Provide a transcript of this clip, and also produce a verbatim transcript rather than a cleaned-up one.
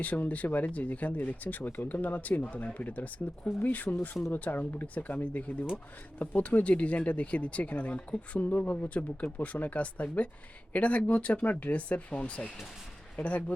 দেশে এবং দেশের বাইরে যে যেখান থেকে দেখছেন সবাইকে welcome জানাচ্ছি নতুন এক ভিডিওতে। আজকে কিন্তু খুবই সুন্দর সুন্দর হচ্ছে আড়ং বুটিক্সের কামিজ দেখিয়ে দিব। তা প্রথমে যে ডিজাইনটা দেখিয়ে দিচ্ছি, এখানে দেখেন খুব সুন্দরভাবে হচ্ছে বুকের পোর্শনে কাজ থাকবে। এটা থাকবে হচ্ছে আপনার ড্রেসের ফ্রন্ট সাইডটা, এটা থাকবে।